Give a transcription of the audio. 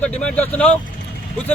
Demand చేస్తున్నాం.